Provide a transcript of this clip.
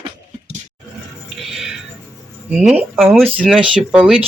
Ну, а ось і наші.